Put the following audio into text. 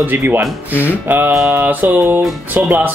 GB1. So Soul Blast.